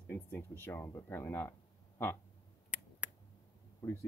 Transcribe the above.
Instinct would show him, but apparently not. Huh. What do you see?